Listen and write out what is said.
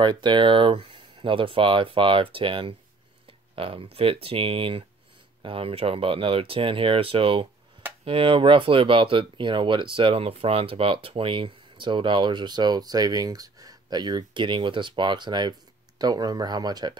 Right there, another 5, 5, 10, 15. You're talking about another 10 here, so you know, roughly about the, you know, what it said on the front, about 20 so dollars or so savings that you're getting with this box. And I don't remember how much I